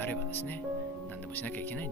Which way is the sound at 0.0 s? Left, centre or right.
Left.